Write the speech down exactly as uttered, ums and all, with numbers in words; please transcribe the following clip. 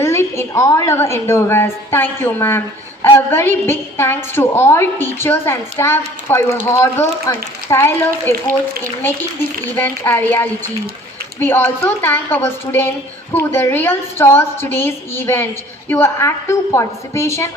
Belief in all our endeavors. Thank you, ma'am. A very big thanks to all teachers and staff for your hard work and tireless efforts in making this event a reality. We also thank our students who the real stars today's event. Your active participation.